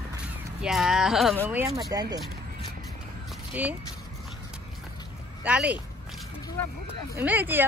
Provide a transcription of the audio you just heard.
ယာမမေကမတန်းတင်ဒီဒါလေးမမေကြည့်။